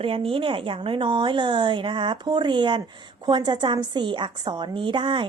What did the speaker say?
เรียนนี้เนี่ยอย่างน้อยๆเลยนะคะ ผู้เรียนควรจะจำ4อักษรนี้ได้